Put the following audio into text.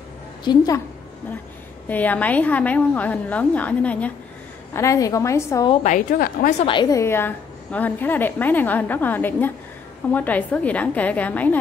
900. Đây. Thì hai máy có ngoại hình lớn nhỏ như này nha. Ở đây thì có máy số 7 trước ạ. Máy số 7 thì ngoại hình khá là đẹp, máy này ngoại hình rất là đẹp nha. Không có trầy xước gì đáng kể cả. Máy này.